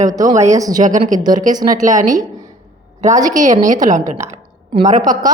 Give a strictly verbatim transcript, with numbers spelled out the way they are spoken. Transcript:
ప్రభుత్వం వైఎస్ జగన్కి దొరికేసినట్లే అని రాజకీయ నేతలు అంటున్నారు. మరోపక్క.